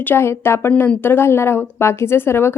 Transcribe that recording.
आहेत त्या आपण नंतर घालणार आहोत. बाकीचे सर्व.